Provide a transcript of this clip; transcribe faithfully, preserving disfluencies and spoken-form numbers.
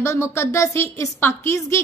मुकद्दस ही इस पाकीज़गी।